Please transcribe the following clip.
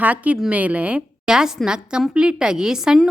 ಹಾಕಿದ ಮೇಲೆ ಗ್ಯಾಸ್ನ ಕಂಪ್ಲೀಟಾಗಿ ಸಣ್ಣ.